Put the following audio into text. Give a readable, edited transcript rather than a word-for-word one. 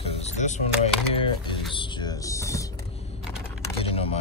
Because this one right here is just getting on my